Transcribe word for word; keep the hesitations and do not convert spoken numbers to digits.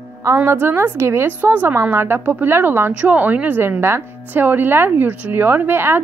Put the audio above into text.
Anladığınız gibi son zamanlarda popüler olan çoğu oyun üzerinden teoriler yürütülüyor ve.